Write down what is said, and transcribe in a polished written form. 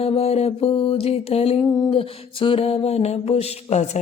వరపూజితలింగ సురవన Pushpa.